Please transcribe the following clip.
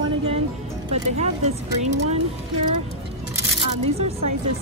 One again, but they have this green one here. These are sizes